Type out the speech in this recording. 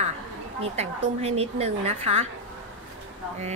มีแต่งตุ้มให้นิดนึงนะคะ